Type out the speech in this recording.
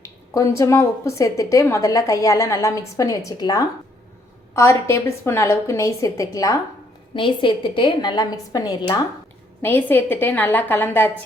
கொஞ்சமாக உப்பு சேர்த்துட்டு முதல்ல கையால் நல்லா மிக்ஸ் பண்ணி வச்சுக்கலாம். 6 டேபிள் ஸ்பூன் அளவுக்கு நெய் சேர்த்துக்கலாம். நெய் சேர்த்துட்டு நல்லா மிக்ஸ் பண்ணிடலாம். நெய் சேர்த்துட்டு நல்லா கலந்தாச்சு.